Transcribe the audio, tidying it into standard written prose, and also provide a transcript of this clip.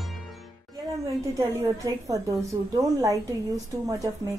Here I'm going to tell you a trick for those who don't like to use too much of makeup.